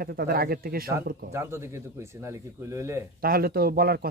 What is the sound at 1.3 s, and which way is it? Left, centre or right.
Speech, centre.